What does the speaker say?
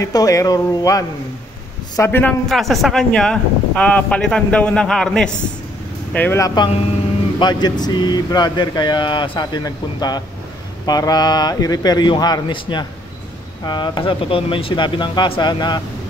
Ito, error 1. Sabi ng kasa sa kanya, palitan daw ng harness. Eh wala pang budget si brother kaya sa atin nagpunta para i-repair yung harness niya. Sa totoo naman yung sinabi ng kasa na.